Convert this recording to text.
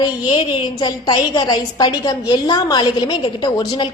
ஏரிழிஞ்சல், tiger ice, படிகம் எல்லா மாலைகளுமே எங்ககிட்ட ஒரிஜினல்.